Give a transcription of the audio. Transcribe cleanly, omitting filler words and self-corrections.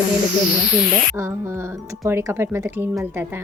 ಬೇಲೆ ಪೂರ ಮುಗಿಂಡ್. ಪೋಡಿ ಕಪಟ್ ಮಾತ ಕ್ಲೀನ್ ಮಲ್ತತ.